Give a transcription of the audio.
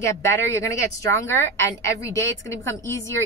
Get better, you're going to get stronger, and every day it's going to become easier,